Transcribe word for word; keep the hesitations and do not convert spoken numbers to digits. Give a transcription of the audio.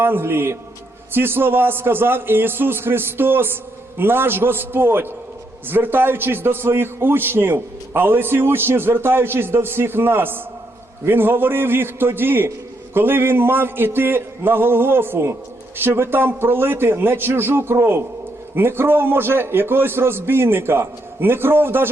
Євангелії. Ці слова сказав Ісус Христос, наш Господь, звертаючись до своїх учнів, але ці учні, звертаючись до всіх нас. Він говорив їх тоді, коли Він мав іти на Голгофу, щоби там пролити не чужу кров, не кров, може, якогось розбійника, не кров даже.